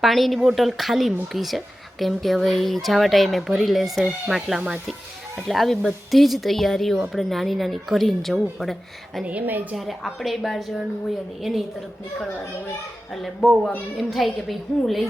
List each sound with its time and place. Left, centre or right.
0.0 s speech: centre
9.2 s a woman's voice: right
9.7 s speech: centre
13.4 s speech: centre